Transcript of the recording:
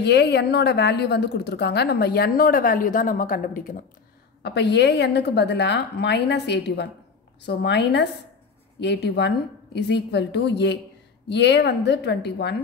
ஏ என்னோட வேல்யூ வந்து கொடுத்துருக்காங்க. நம்ம என்னோட வேல்யூ தான் நம்ம கண்டுபிடிக்கணும். அப்போ ஏ என்னுக்கு பதிலாக -81. So -81 is equal to A. A வந்து 21.